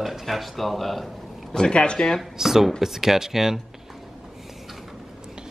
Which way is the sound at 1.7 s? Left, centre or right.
Left.